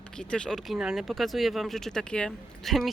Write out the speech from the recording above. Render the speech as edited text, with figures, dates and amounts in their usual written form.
Też oryginalne. Pokazuję Wam rzeczy takie, które mi